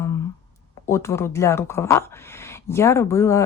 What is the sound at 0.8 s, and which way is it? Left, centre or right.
Speech, centre.